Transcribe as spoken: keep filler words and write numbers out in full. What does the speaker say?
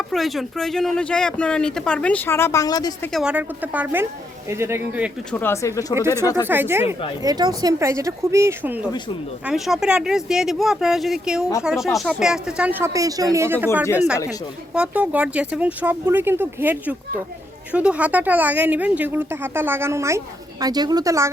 প্রয়োজন প্রয়োজন অনুযায়ী আপনারা নিতে পারবেন, সারা বাংলাদেশ থেকে অর্ডার করতে পারবেন। এই যেটা কিন্তু একটু ছোট আছে, এগুলো ছোটদের, এটা ছোট সাইজের, এটাও সেম প্রাইস। এটা খুবই সুন্দর, খুবই সুন্দর। আমি শপের অ্যাড্রেস দিয়ে দিব, আপনারা যদি কেউ সরাসরি শপে আসতে চান শপে এসেও নিয়ে যেতে পারবেন। দেখেন কত গর্জিয়াস, এবং সবগুলো কিন্তু ঘেরযুক্ত, শুধু হাতাটা লাগাই নেবেন, যেগুলোতে হাতা লাগানো নাই আর যেগুলোতে লাগা।